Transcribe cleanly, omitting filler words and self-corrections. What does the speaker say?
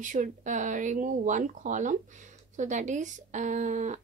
Should remove one column, so that is.